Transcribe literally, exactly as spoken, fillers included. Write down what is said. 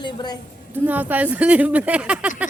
Libre. Doon na tayo sa libre.